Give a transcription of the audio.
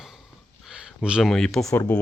Вже ми її пофарбували.